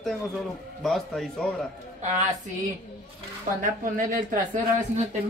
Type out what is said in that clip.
Tengo solo basta y sobra. Ah, sí. Para andar a ponerle el trasero a ver si no te...